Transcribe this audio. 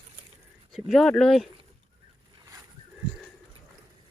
สุดยอดเลย